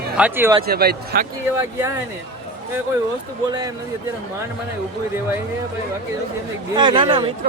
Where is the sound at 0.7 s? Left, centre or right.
Right.